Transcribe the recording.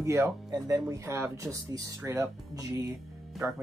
Yu-Gi-Oh! And then we have just the straight up G Dark.